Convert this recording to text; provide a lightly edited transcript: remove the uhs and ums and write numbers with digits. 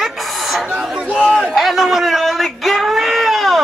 And the one and only Get Real!